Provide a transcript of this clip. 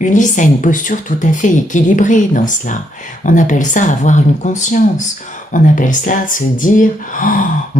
Ulysse a une posture tout à fait équilibrée dans cela. On appelle ça avoir une conscience. On appelle cela se dire « Oh,